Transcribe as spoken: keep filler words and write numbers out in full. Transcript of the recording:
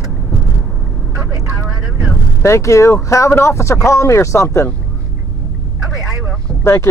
Okay, I'll let him know. Thank you. Have an officer call me or something. Okay, I will. Thank you.